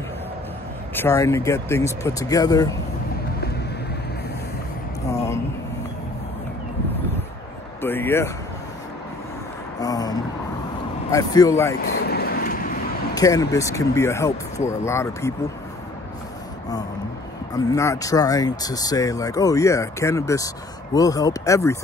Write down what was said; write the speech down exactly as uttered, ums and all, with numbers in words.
Trying to get things put together. Um, but yeah, um, I feel like cannabis can be a help for a lot of people. Um, I'm not trying to say like, oh yeah, cannabis will help everything.